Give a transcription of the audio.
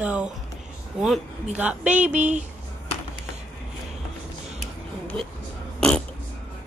So, one, we got baby.